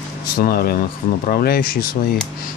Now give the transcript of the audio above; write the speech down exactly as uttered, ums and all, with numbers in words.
Устанавливаем их в направляющие свои.